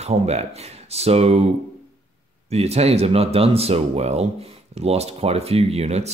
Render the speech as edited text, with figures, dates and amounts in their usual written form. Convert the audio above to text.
combat. So the Italians have not done so well, lost quite a few units.